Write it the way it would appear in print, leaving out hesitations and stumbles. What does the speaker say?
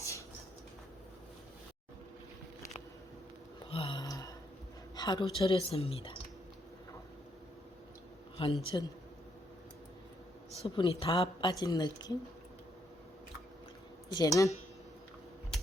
와, 하루 절였습니다. 완전 수분이 다 빠진 느낌? 이제는.